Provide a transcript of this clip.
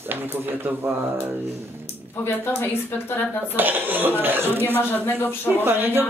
A nie powiatowa. Powiatowy Inspektorat Nadzoru Budowlanego nie ma żadnego przełożenia.